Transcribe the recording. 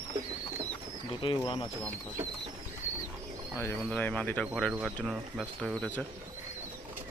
দুটোই উড়ান আছে বাম্পার। আর এই বন্ধুরা, এই মাদিটা ঘরে ঢোকার জন্য ব্যস্ত হয়ে উঠেছে।